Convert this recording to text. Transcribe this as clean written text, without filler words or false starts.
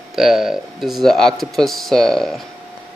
This is the octopus.